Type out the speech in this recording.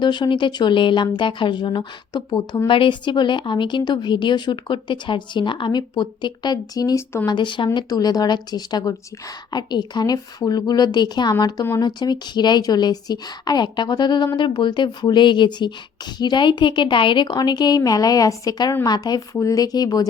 প্রদর্শনীতে চলে এলাম দেখার জন্য। তো প্রথমবার এসেছি বলে আমি কিন্তু ভিডিও শ্যুট করতে ছাড়ছি না, আমি প্রত্যেকটা জিনিস তোমাদের সামনে তুলে ধরার চেষ্টা করছি। আর এখানে ফুলগুলো দেখে আমার তো মনে হচ্ছে আমি ক্ষীরাই চলে এসেছি। আর একটা কথা তো তোমাদের বলতে ভুলেই গেছি, ক্ষীরাই থেকে ডাইরেক্ট অনেকে এই মেলায় আসছে, কারণ মাথায় ফুল দেখেই বোঝা।